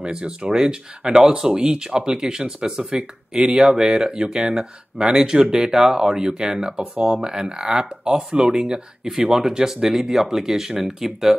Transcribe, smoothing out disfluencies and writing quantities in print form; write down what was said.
Your storage, and also each application specific area where you can manage your data or you can perform an app offloading if you want to just delete the application and keep the